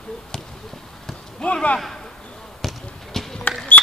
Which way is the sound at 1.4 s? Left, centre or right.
Left.